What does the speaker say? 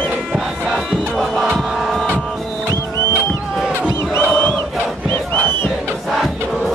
En casa tu papá. Te juro que aunque pasen los años.